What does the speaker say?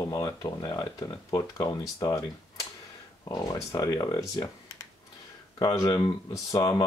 Ali eto, ne Ethernet port kao ni stari, starija verzija. Kažem, sama